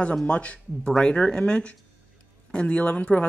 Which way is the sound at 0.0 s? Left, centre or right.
Centre.